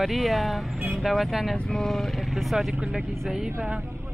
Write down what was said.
در وطن از مو اقتصاد کلگی ضعیفه.